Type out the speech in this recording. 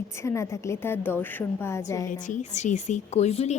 ইচ্ছা না থাকলে তার দর্শন পাওয়া যায় না। শ্রী শ্রী কৈবল্য।